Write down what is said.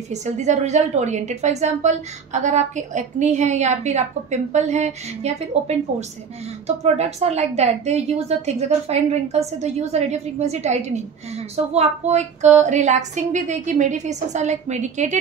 Facial, these are result oriented. For example, अगर आपके acne है या फिर आपको पिंपल है या फिर ओपन पोर्स है, तो products are like that, they use the things. अगर फाइन रिंकल्स है तो use the radio frequency tightening. So वो आपको एक रिलैक्सिंग भी देगी। Medifacials are like medicated.